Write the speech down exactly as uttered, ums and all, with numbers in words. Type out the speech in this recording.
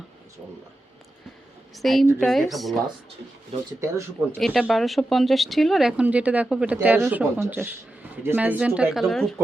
Same price. দেখাবো last, এটা হচ্ছে তেরোশো পঞ্চাশ। এটা বারোশো পঞ্চাশ ছিল, আর এখন যেটা দেখাবো এটা তেরোশো পঞ্চাশ। Magenta colour. খুব।